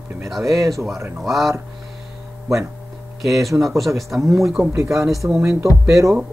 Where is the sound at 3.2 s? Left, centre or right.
Centre.